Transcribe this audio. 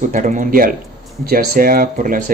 Disputar un mundial, ya sea por la